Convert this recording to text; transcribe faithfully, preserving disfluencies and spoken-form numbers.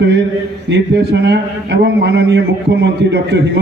নির্দেশনা এবং মাননীয় মুখ্যমন্ত্রী ডক্টর।